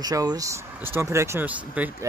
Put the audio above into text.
Shows the storm prediction.